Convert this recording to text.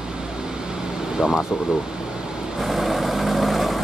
Udah masuk tuh.